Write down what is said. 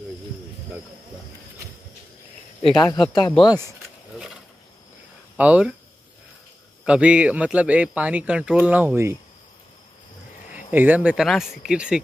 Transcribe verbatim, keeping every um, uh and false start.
एक आध हफ्ता बस। और कभी मतलब ये पानी कंट्रोल ना हुई, एकदम इतना सिकिर।